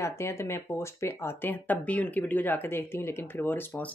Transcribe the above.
आते हैं तो मैं पोस्ट पे आते हैं तब भी उनकी वीडियो जाके देखती हूँ, लेकिन फिर वो रिस्पॉन्स।